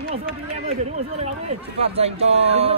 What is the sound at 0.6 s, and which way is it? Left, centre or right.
Speech, right.